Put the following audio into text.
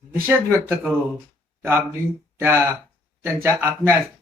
निषेध व्यक्त करून आपली त्यांच्या आत्म्यास.